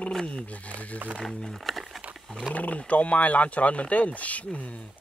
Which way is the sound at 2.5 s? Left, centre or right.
Left.